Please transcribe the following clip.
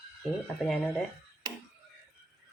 Okay, അപ്പോൾ ഞാനിവിടെ.